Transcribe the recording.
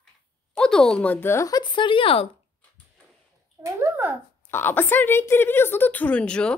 O da olmadı. Hadi sarıyı al. Olur mu? Ama sen renkleri biliyorsun, o da turuncu.